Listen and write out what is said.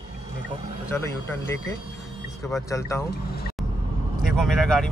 देखो तो चलो यू टर्न लेके उसके बाद चलता हूँ। देखो मेरा गाड़ी।